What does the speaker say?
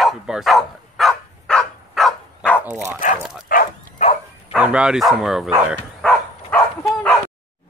Who barks a lot. A lot, a lot. And Rowdy's somewhere over there.